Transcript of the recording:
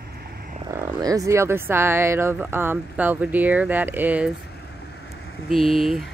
There's the other side of Belvidere. That is the